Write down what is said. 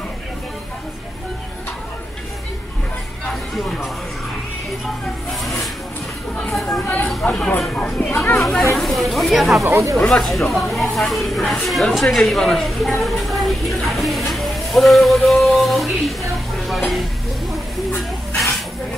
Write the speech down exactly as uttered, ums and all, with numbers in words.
봐봐, 어디? 얼마치죠? 열세 개 이만 원씩.